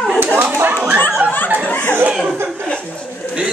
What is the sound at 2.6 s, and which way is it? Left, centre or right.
Speech, left.